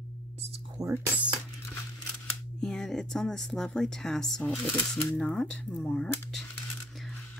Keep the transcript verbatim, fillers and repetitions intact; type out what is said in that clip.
It's quartz, and it's on this lovely tassel. It is not marked.